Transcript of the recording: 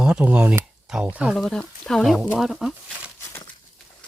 อ๋อ ตรงเงานี่ เฒ่า เฒ่าแล้วบ่เฒ่า เฒ่าแล้ว บ่เอาดอก เอ้า